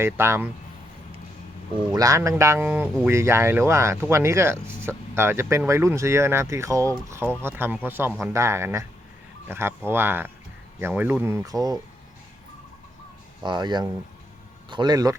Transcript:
ตาม อู่ร้านดัง ๆ อู่ใหญ่ๆ หรือว่าทุกวันนี้ก็ จะเป็นวัยรุ่นซะเยอะนะที่เขาทำเขาซ่อม Honda กันนะครับ เพราะว่าอย่างวัยรุ่นเขา อย่าง เขาเล่นรถ